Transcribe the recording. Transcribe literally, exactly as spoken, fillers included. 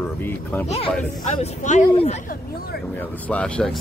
V Clampus Vitus. I was flying. And we have the Slash X.